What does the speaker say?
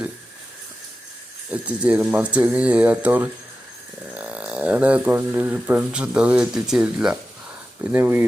എത്തിച്ചേരും. മസ്റ്ററിങ് ചെയ്യാത്തവർ അക്കൗണ്ടിൽ പെൻഷൻ തുക എത്തിച്ചേരില്ല. പിന്നെ.